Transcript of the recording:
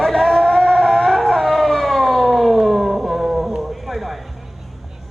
ไปแล้ว ช่วยหน่อย